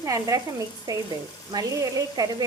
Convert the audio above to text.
நன்றாக மிக்ஸ் செய்து மல்லி இலை, கருவேப்பிலை.